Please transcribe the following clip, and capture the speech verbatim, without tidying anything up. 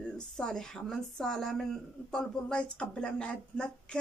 الصالحة، من الصلاة، من نطلبوا الله يتقبلها من عندنا.